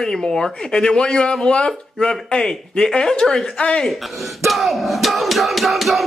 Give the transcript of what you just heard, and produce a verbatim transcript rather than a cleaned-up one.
Anymore, and then what you have left, you have eight. The answer is eight. Dumb, dumb, dumb, dumb, dumb.